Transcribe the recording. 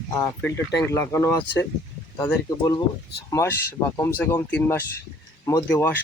Filter tank লাগানো আছে, তাদেরকে বলবো 6 মাস বা কমসে কম 3 মাস মধ্যে ওয়াশ।